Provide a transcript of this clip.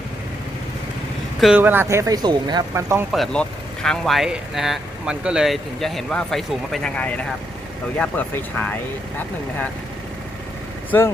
คือเวลา test ไฟสูงนะครับ มันต้องเปิดรถค้างไว้นะฮะ มันก็เลยถึงจะเห็นว่าไฟสูงมันเป็นยังไงนะครับ เราแยกเปิดไฟฉายแป๊บหนึ่งนะฮะ ซึ่ง